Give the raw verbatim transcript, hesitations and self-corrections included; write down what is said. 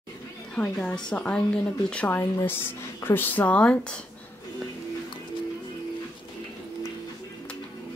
Hi guys, so I'm gonna be trying this croissant.